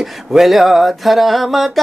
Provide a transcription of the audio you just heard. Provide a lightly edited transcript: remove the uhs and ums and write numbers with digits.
वेल्यो धर्मका।